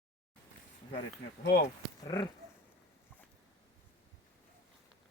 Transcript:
Зараз не. Гов. Р.